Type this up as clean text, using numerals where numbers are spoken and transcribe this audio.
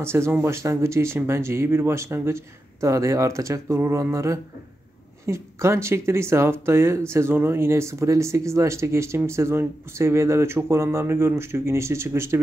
Sezon başlangıcı için bence iyi bir başlangıç. Daha da artacaktır oranları. Kan çekleri ise haftayı sezonu yine 0.58 ile açtı. Geçtiğimiz sezon bu seviyelerde çok oranlarını görmüştük. İnişli çıkışlı.